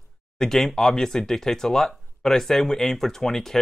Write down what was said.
The game obviously dictates a lot, but I say we aim for 20k